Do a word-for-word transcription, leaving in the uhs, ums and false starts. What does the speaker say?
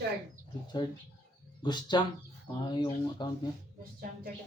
Richard. Guschang. Ah, yung account niya. Gustyang.